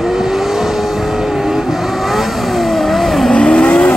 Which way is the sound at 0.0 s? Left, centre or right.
Centre.